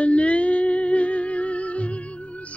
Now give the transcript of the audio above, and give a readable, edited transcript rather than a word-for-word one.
Lives.